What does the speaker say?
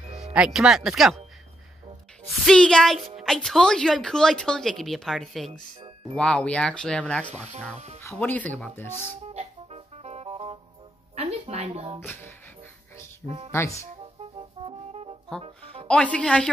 Alright, come on, let's go. See, guys? I told you I'm cool. I told you I could be a part of things. Wow, we actually have an Xbox now. What do you think about this? I'm just mind blown. Nice. Huh? Oh, I think I hear.